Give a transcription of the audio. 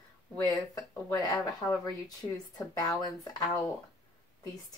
with whatever, however you choose to balance out these